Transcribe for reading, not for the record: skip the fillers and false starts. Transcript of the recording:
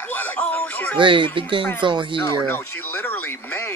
Oh, she's Hey, the gang's all here. No, she literally made.